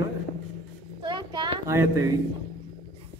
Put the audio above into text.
Estoy acá. Ah, ya te vi.